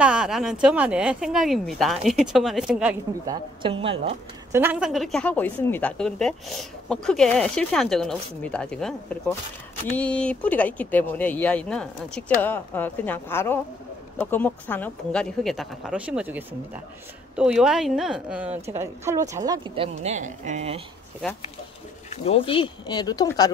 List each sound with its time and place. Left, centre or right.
0.0 s a woman's voice: centre
3.6 s a woman's voice: right
4.5 s a woman's voice: centre; by 20.8 s right
22.1 s speech: left